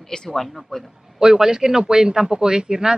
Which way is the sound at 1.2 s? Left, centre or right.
Right.